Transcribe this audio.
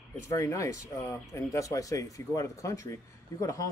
It's very nice, and that's why I say if you go out of the country, you go to Hong